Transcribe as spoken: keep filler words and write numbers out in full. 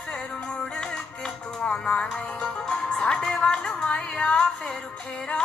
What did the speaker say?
फिर मुड़ के तू आना नहीं, साडे वल माहिया फिर फेरा।